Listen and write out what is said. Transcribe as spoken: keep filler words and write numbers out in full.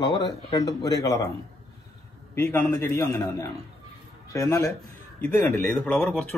Flower രണ്ടും ഒരേ കളറാണ്. ഈ കാണുന്ന ചെടിയും അങ്ങനെ തന്നെയാണ്. പക്ഷെ എന്നാൽ ഇത് കണ്ടില്ലേ, ഇത് ഫ്ലവർ കുറച്ചുകൂടെ.